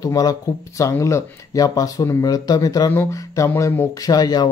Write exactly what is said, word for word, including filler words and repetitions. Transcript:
तुम्हाला खूप चांगलं यापासून मिळतं मित्रांनो. त्यामुळे मोक्षा या.